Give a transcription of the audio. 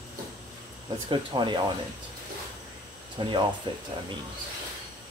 Let's go 20 on it. 20 off it, I mean.